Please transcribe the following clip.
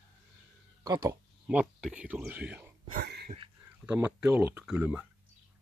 Kato, Mattikin tuli siihen. Ota Matti olut kylmä.